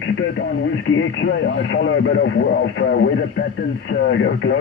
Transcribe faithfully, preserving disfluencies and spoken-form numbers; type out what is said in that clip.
Expert on Whiskey X-ray. I follow a bit of, of uh, weather patterns uh,